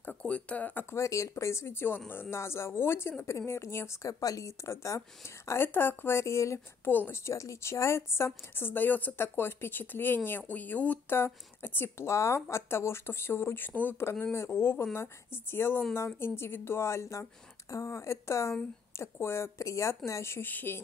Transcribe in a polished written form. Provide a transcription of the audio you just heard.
Какую-то акварель, произведенную на заводе, например, Невская палитра, да, а эта акварель полностью отличается, создается такое впечатление уюта, тепла от того, что все вручную пронумеровано, сделано индивидуально. Это такое приятное ощущение.